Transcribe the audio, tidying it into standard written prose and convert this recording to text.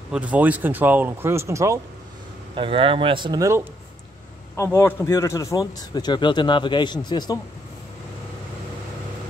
With voice control and cruise control. Have your armrest in the middle. Onboard computer to the front with your built-in navigation system.